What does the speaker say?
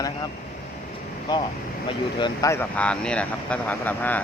นะครับ ก็มายูเทิร์นใต้สะพานนี่นะครับใต้สะพานพระราม5